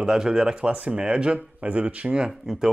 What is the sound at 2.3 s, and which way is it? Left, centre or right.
Speech, centre.